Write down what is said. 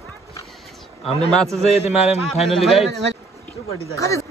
हामीले माछा चाहिँ यति मार्यौँ फाइनली गाइस।